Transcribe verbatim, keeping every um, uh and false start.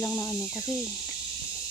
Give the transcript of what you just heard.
Lang na ano kasi.